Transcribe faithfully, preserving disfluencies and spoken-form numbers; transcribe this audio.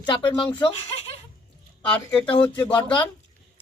চাপের মাংস, আর এটা হচ্ছে গর্দান।